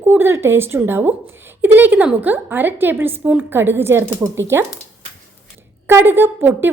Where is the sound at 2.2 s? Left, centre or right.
Right.